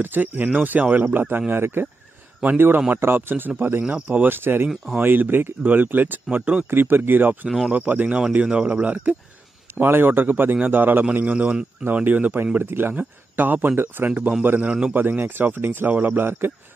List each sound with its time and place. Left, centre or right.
0.0 s speech: right
1.0 s speech: right
4.3 s speech: right
6.3 s speech: right
6.7 s speech: right
7.4 s speech: centre
7.7 s speech: right
8.5 s speech: centre
8.8 s speech: right
9.8 s speech: right
12.5 s speech: right
14.7 s speech: right
15.0 s speech: right